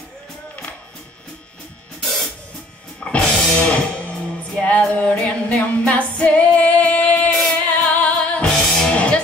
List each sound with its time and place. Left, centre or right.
2.0 s music: centre
3.0 s music: centre